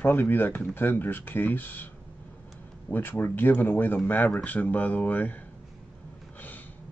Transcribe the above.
Probably be that Contenders case, which we're giving away the Mavericks in, by the way.